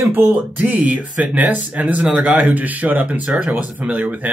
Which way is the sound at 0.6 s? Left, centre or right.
Right.